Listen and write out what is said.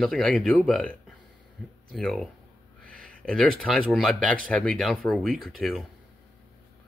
Nothing I can do about it. You know, and there's times where my back's had me down for a week or two.